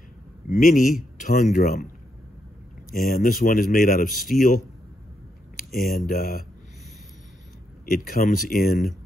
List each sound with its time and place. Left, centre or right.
0.5 s a man's voice: left
2.9 s a man's voice: left
5.8 s a man's voice: left
7.8 s a man's voice: left